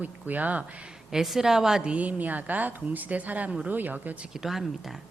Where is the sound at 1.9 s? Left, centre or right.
Right.